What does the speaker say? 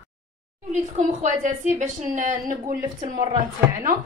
وليت لكم خواتاتي باش نقول لفت المرة نتاعنا.